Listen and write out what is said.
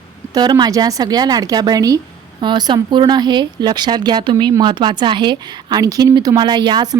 तर माझ्या सगळ्या लाडक्या बहिणी, संपूर्ण हे लक्षात घ्या तुम्ही, महत्त्वाचं आहे. आणखीन मी तुम्हाला याच.